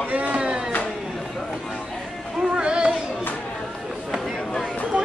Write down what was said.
Yay! Hooray!